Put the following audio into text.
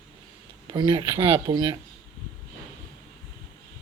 พวกเนี้ยคราบพวกเนี้ย